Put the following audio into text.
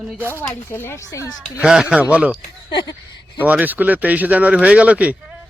অনুজাও বাড়ি চলে আসছে স্কুলে। হ্যাঁ, বলো, তোমার স্কুলে 23শে জানুয়ারি হয়ে গেল কি?